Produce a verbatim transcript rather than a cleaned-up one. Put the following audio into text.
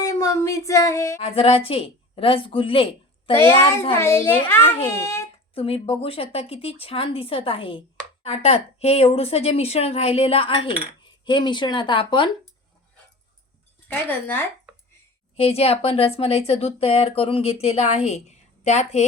मम्मीचं हे गाजराचे रसगुल्ले तयार झालेले आहे. तुम्ही बघू शकता किती छान दिसत आहे. ताटात हे एवढंसं जे मिश्रण राहिलेलं आहे, हे मिश्रण आता आपण काय करणार? हे जे आपण रसमलाईचं दूध तयार करून घेतलेलं आहे, त्यात हे.